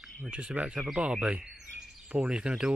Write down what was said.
We're just about to have a barbie. Paulie's going to do